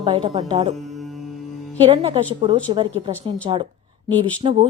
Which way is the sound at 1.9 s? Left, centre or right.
Right.